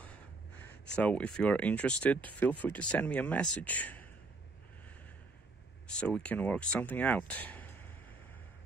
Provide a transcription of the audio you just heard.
So if you are interested, feel free to send me a message so we can work something out.